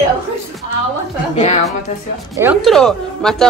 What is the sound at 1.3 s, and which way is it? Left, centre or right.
Speech, centre.